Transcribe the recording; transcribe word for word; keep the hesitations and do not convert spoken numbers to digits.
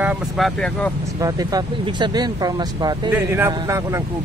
Masbate ako. Masbate pa. Ibig sabihin, from Masbate. Hindi, inabot na ako ng COVID.